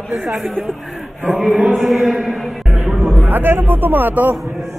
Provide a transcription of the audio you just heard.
Sa amin yun. Ate, ano po ito mga to?